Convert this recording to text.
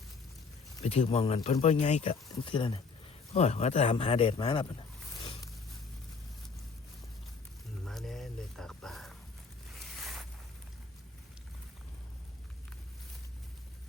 ไปถือมองกันเพิ่นบ่ใหญ่กะจังซี่ล่ะเนี่ยโอ้ยว่าจะถามหาแดดมาล่ะบัดน่ะ มาแน่ได้ตากปลา